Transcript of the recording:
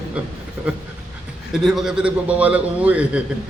Hindi naman kayo pinagbabawalan umuwi.